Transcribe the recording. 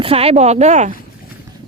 ขายบอกเด้อ